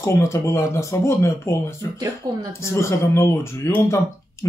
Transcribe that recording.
Комната была одна свободная полностью. Трехкомнатная. С выходом на лоджию. И он там, у